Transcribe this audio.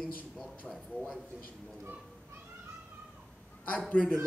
Things should not thrive or why things should not work. I pray the